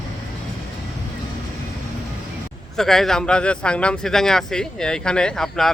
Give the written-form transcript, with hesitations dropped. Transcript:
তো গাইজ, আমরা যে সাংনাম সিজাংয়ে আছি, এইখানে আপনার